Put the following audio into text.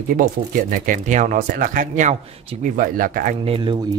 Cái bộ phụ kiện này kèm theo nó sẽ là khác nhau. Chính vì vậy là các anh nên lưu ý.